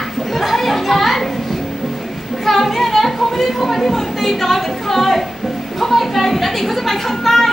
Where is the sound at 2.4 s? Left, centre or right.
Centre.